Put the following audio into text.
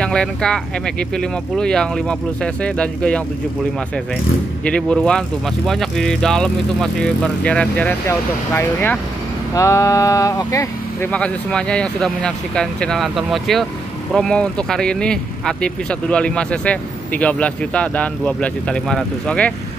Yang Lenka MXGP 50 yang 50 cc dan juga yang 75 cc. Jadi buruan tuh, masih banyak di dalam itu, masih berjeret-jeret ya untuk trailnya. Oke, terima kasih semuanya yang sudah menyaksikan channel Anton Mocil. Promo untuk hari ini ATV 125 cc 13 juta dan 12.500.000. Oke.